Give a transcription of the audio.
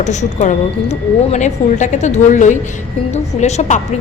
Photoshoot করাবো, কিন্তু ও মানে ফুলটাকে তো ধরলোই, কিন্তু ফুলের সব পাপড়ি।